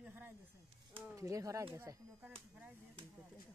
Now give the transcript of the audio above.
তুলে হরাই দিয়েছে।